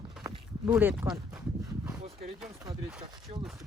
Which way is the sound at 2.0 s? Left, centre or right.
Right.